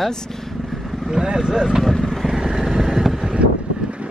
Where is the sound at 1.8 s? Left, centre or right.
Centre.